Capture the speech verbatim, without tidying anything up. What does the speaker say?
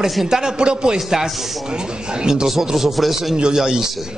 Presentar propuestas. Mientras otros ofrecen, yo ya hice.